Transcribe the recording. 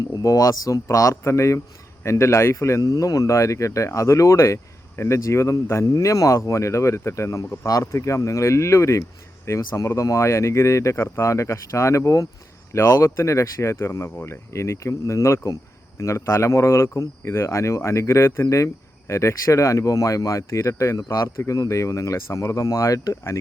ഉപവാസവും പ്രാർത്ഥനയും എന്റെ ലൈഫിൽ എന്നും ഉണ്ടായിരിക്കട്ടെ. അതിലൂടെ എന്റെ ജീവിതം ധന്യമാകുവാൻ ഇടവരുത്തട്ടെ. നമുക്ക് പ്രാർത്ഥിക്കാം. നിങ്ങളെല്ലാവരെയും ദൈവം സമൃദ്ധമായി അനുഗ്രഹിക്കട്ടെ. കർത്താവിന്റെ കഷ്ടാനുഭവം ലോകത്തിന് രക്ഷയായി തീർന്ന പോലെ എനിക്കും നിങ്ങൾക്കും നിങ്ങളുടെ തലമുറകൾക്കും ഇത് അനുഗ്രഹത്തിന്റെയും രക്ഷയുടെ അനുഭവമായി തീരട്ടെ എന്ന് പ്രാർത്ഥിക്കുന്നു. ദൈവം നിങ്ങളെ സമൃദ്ധമായിട്ട്.